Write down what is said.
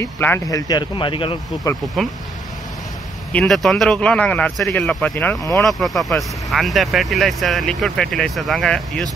Plant ஹெல்த்தியாக இருக்கும், அதிக அளவு பூக்கள் பூக்கும். இந்த தொந்தரவுக்கெலாம் நாங்கள் நர்சரிகளில் பார்த்தீங்கன்னா மோனோக்ரோத்தாபஸ் அந்த fertiliser, liquid fertiliser தாங்க யூஸ்.